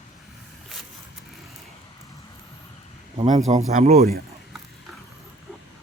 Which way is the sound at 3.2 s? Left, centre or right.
Right.